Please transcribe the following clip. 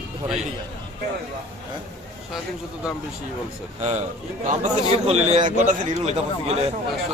350 তো দাম বেশি বলছে। হ্যাঁ, আমরা সিলির করলে এক ঘন্টা সিলির হলে তারপর গেলে।